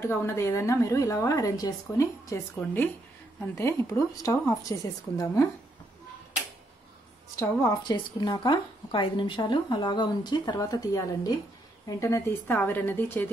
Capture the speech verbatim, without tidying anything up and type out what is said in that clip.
ఉన్నది ఏదైనా మీరు ఇలా అరేంజ్ చేసుకొని చేసుకోండి, అంతే. ఇప్పుడు స్టవ్ ఆఫ్ చేసేసుకుందాము. స్టవ్ ఆఫ్ చేసుకున్నాక ఒక ఐదు నిమిషాలు అలాగా ఉంచి తర్వాత తీయాలండి. వెంటనే తీస్తే ఆవిరి అనేది చేతి